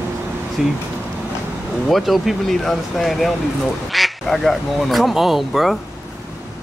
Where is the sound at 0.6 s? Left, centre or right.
Centre.